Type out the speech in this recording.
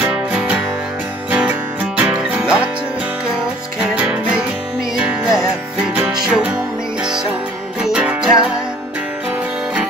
Lots of girls can make me laugh and show me some good time.